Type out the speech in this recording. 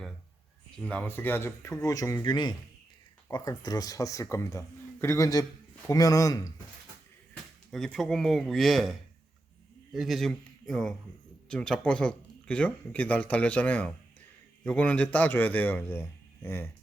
지금 나무 속에 아주 표고종균이 꽉꽉 들어섰을 겁니다. 그리고 이제 보면은 여기 표고목 위에 이렇게 지금 잡버섯, 그죠? 이렇게 달렸잖아요. 요거는 이제 따줘야 돼요, 이제. 예.